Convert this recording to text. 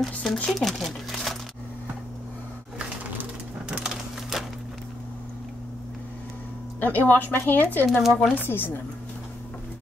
Some chicken tenders. Let me wash my hands and then we're going to season them.